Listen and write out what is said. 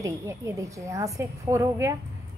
3। ये देखिए यहाँ से 4 हो गया।